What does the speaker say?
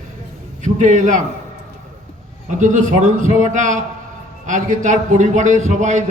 ছুটে এলাম। অন্তত স্মরণ সভাটা আজকে তার পরিবারের সবাই।